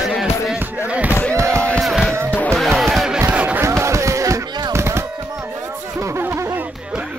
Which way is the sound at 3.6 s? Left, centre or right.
Right.